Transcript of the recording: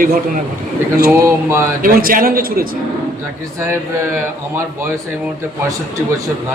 এই ঘটনা ঘটে এখানে ও এবং চ্যালেঞ্জও ছুড়েছে। জাকির সাহেব, আমার বয়স এই মুহূর্তে 65 বছর।